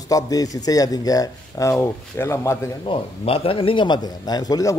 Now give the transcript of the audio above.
Stop this, செய்யாதீங்க, எல்லாம் மாற்றுங்க. இன்னும் மாற்றுறாங்க, நீங்கள் மாற்றுங்க. நான் சொல்லி தான்.